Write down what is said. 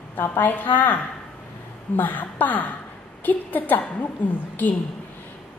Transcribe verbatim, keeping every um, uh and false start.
ต่อไปค่ะ หมาป่าคิดจะจับลูกหมูกิน